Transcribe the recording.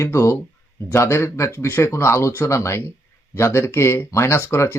কিন্তু যাদের বিষয়ে কোনো আলোচনা নাই, যাদেরকে মাইনাস করার।